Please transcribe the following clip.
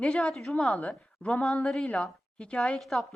Necati Cumalı romanlarıyla, hikaye kitaplarıyla,